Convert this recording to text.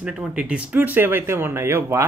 Disputes ఏవైతే ఉన్నాయో.